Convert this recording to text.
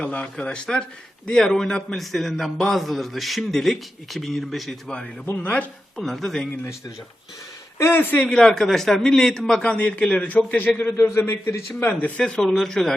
Arkadaşlar. Diğer oynatma listelerinden bazıları da şimdilik 2025 itibariyle bunları da zenginleştireceğim. Evet sevgili arkadaşlar, Milli Eğitim Bakanlığı yetkililerine çok teşekkür ediyoruz emekleri için. Ben de size soruları çözer.